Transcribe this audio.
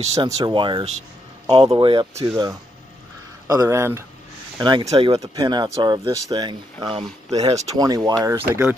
Sensor wires all the way up to the other end. And I can tell you what the pinouts are of this thing. It has 20 wires. They go